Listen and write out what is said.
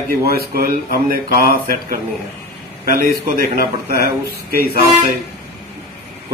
कि voice coil हमने कहाँ सेट करनी है, पहले इसको देखना पड़ता है, उसके हिसाब से।